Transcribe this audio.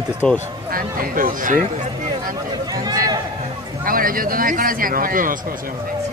Todos. Antes. ¿Sí? Antes. Ah, bueno, ellos dos no se conocían. Nosotros no nos conocíamos.